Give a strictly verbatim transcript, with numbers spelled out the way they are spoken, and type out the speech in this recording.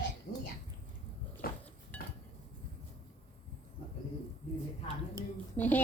เนี่ย มันก็ลืมลืมให้ทานนิดนึง มีแ